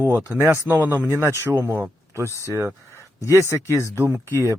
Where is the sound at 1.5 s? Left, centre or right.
Right.